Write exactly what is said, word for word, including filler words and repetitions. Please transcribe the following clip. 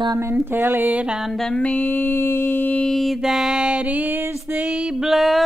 Come and tell it unto me, that is the blood.